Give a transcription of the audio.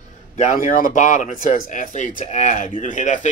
Down here on the bottom, it says F8 to add. You're going to hit F8.